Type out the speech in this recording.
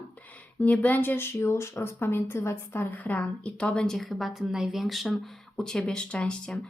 Nie będziesz już rozpamiętywać starych ran i to będzie chyba tym największym u Ciebie szczęściem.